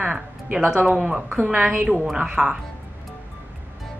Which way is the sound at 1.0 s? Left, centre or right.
Centre.